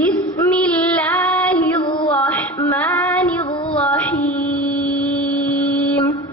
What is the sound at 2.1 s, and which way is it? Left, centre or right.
Female singing, centre.